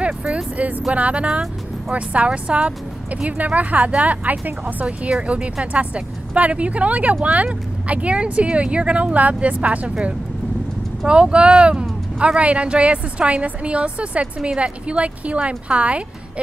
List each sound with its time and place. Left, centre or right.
0.0 s speech: right
5.2 s speech: right